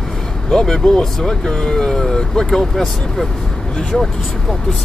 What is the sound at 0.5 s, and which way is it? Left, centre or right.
Speech, centre.